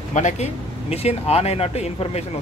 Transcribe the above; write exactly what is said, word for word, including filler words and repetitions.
మనకి machine on అయినట్టు information.